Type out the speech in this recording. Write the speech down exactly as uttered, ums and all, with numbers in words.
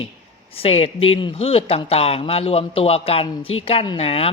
เศษดินพืชต่างๆ มารวมตัวกันที่กั้นน้ำ